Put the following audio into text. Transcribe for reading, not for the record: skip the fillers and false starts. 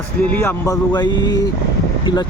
असलेली अंबाजोगाई.